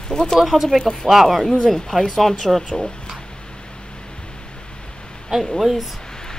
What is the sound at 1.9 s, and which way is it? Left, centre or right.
Speech, centre.